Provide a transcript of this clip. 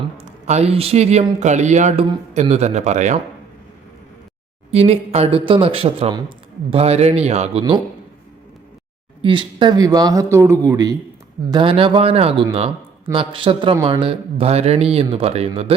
ഐശ്വര്യം കളിയാടും എന്ന് തന്നെ പറയാം. ഇനി അടുത്ത നക്ഷത്രം ഭരണിയാകുന്നു. ഇഷ്ടവിവാഹത്തോടുകൂടി ധനവാനാകുന്ന നക്ഷത്രമാണ് ഭരണി എന്ന് പറയുന്നത്.